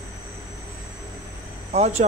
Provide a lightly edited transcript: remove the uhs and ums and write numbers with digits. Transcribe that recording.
Aç.